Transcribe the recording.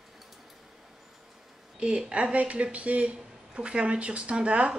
Et avec le pied pour fermeture standard,